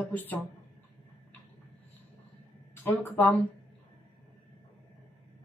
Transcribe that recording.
Допустим, он к вам.